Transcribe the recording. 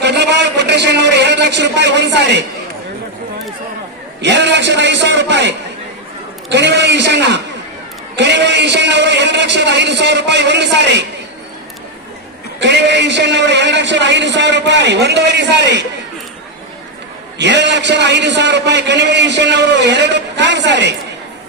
ಕಡ್ಲಬಾಳ್ ಕೊಟ್ರೇಶಣ್ಣ ಅವರು 2 ಲಕ್ಷ ರೂಪಾಯಿ ಒಂದ್ ಸಾರಿ. 2,05,000 ರೂಪಾಯಿ ಕಣಿವೆ ಈಶಣ್ಣ. ಕಣಿವೆ ಈಶಣ್ಣ ಅವರು 2,05,000 ರೂಪಾಯಿ ಒಂದು ಸಾರಿ. ಕಣಿವೆ ಈಶಣ್ಣ ಅವರು 2,05,000 ರೂಪಾಯಿ ಒಂದೂವರೆ ಸಾರಿ. 2,05,000 ರೂಪಾಯಿ ಕಣಿವೆ ಈಶಣ್ಣ ಅವರು 2.25 ಸಾರಿ.